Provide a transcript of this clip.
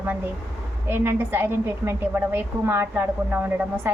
మంది ఏంటంటే silent treatment ఇవ్వడం, ఎక్కువ మాట్లాడకుండా ఉండడము.